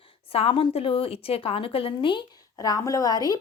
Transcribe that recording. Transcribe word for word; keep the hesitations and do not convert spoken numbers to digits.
సామంతులు ఇచ్చే కానుకలన్నీ రాముల వారి.